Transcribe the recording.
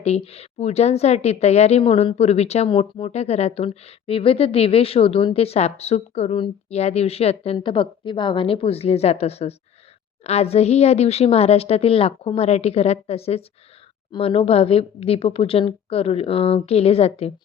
पूजांसाठी तयारी म्हणून पूर्वीच्या मोठमोठ्या घरातून विविध दिवे शोधून ते साफसूफ करून या दिवशी अत्यंत भक्तिभावाने पूजले जात असत. आजही या दिवशी महाराष्ट्रातील लाखो मराठी घरात तसेच मनोभावे दीपपूजन केले जाते.